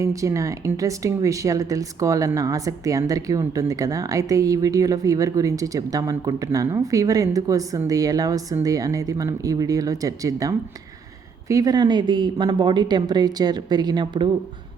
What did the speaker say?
గురించిన ఇంట్రెస్టింగ్ విషయాలు తెలుసుకోవాలన్న ఆసక్తి అందరికీ ఉంటుంది కదా. అయితే ఈ వీడియోలో ఫీవర్ గురించి చెప్దాం అనుకుంటున్నాను. ఫీవర్ ఎందుకు వస్తుంది, ఎలా వస్తుంది అనేది మనం ఈ వీడియోలో చర్చిద్దాం. ఫీవర్ అనేది మన బాడీ టెంపరేచర్ పెరిగినప్పుడు.